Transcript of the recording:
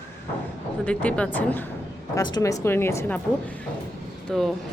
তো দেখতেই পাচ্ছেন কাস্টমাইজ করে নিয়েছেন আপু। তো।